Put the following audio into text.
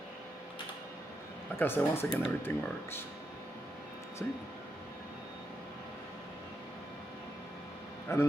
Like I said, once again, everything works. See? I don't